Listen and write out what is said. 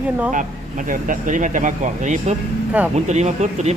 เนาะ ครับมันจะตัวนี้มันจะมากรอกตัวนี้ปุ๊บ ครับ หมุนตัวนี้มาปุ๊บตัวนี้